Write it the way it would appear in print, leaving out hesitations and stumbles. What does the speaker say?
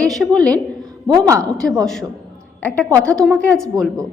এসে বললেন, বৌমা উঠে বসো, একটা কথা তোমাকে আজ বলবো।